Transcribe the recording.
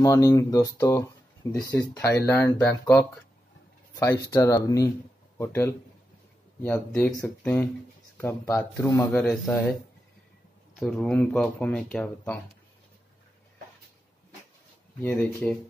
Morning दोस्तों, this is Thailand Bangkok 5 star Avani hotel. ये आप देख सकते हैं, इसका बाथरूम अगर ऐसा है तो रूम को आपको मैं क्या बताऊं। ये देखिए।